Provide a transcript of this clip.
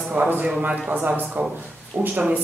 A rozdielu majetku a záväzkov v účtovníctve.